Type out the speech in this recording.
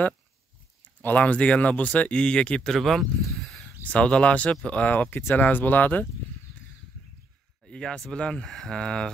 Olamiz deganlar bo'lsa, uyiga kelib turib ham savdolashib olib ketsalaringiz bo'ladi. Egasi bilan.